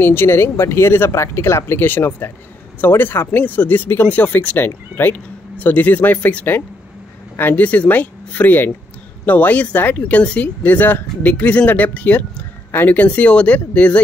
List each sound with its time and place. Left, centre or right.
0.0 s speech: left
1.9 s speech: left